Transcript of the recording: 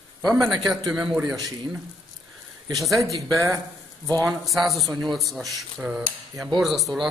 Van benne kettő memóriasín, és az egyikbe van 128-as ilyen borzasztó.